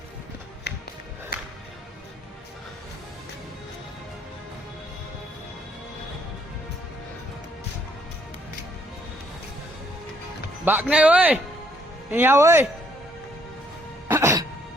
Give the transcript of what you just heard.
ભાગ નહીં હોય, અહીંયા હોય.